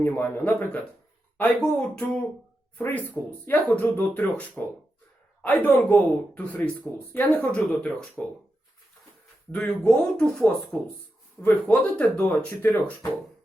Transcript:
Мінімально. Наприклад, I go to three schools. Я ходжу до трьох школ. I don't go to three schools. Я не ходжу до трьох школ. Do you go to four schools? Ви ходите до чотирьох школ?